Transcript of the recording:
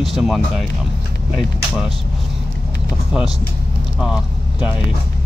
Easter Monday, April 1st, the first day.